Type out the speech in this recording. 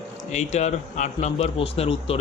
এইটার 8 নম্বর প্রশ্নের উত্তর।